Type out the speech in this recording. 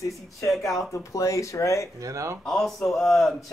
Sissy, check out the place, right? You know? Also,